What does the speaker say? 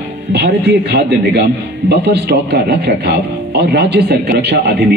भारतीय खाद्य निगम buffer stock का रख रखाव और राज्य सरकार रक्षा अधिनियम।